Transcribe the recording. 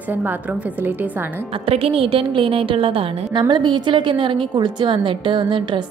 And bathroom facilities ആണ്. അത്രയ്ക്ക് neat and clean ആയിട്ടുള്ളതാണ്. നമ്മൾ ബീച്ചിലൊക്കെ ഒന്ന് ഇറങ്ങി കുളിച്ച് വന്നിട്ട് ഒന്ന് ഡ്രസ്സ്